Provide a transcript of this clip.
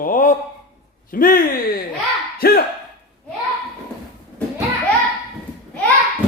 준비! 시작!